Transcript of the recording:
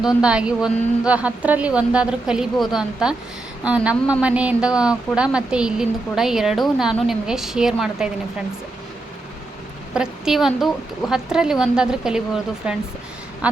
ಒಂದೊಂದಾಗಿ ಒಂದು 10ರಲ್ಲಿ ಒಂದಾದರೂ ಕಲಿಬೋದು ಅಂತ ನಮ್ಮ ಮನೆಯಿಂದ ಕೂಡ ಮತ್ತು ಇಲ್ಲಿಂದ ಕೂಡ ಎರಡೂ ನಾನು ನಿಮಗೆ ಶೇರ್ ಮಾಡ್ತಾಯಿದ್ದೀನಿ ಫ್ರೆಂಡ್ಸ್. ಪ್ರತಿಯೊಂದು 10ರಲ್ಲಿ ಒಂದಾದರೂ ಕಲಿಬೋದು ಫ್ರೆಂಡ್ಸ್.